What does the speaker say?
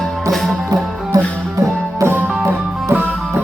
(no speech)